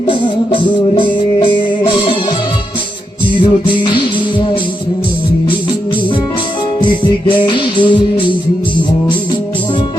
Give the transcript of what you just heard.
নাম ধরে। চিরদিন কেটে গেল জীবন।